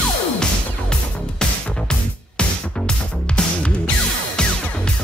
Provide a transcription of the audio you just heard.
(no speech)